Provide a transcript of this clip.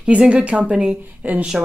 He's in good company and showing.